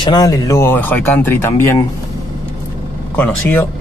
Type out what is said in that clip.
El logo de High Country también conocido.